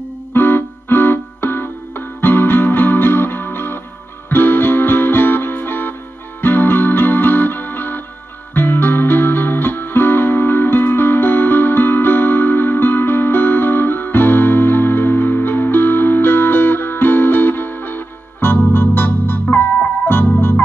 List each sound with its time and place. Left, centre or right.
0.3 s music: left